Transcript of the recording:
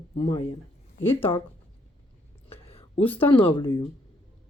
Має. І так, устанавливаю.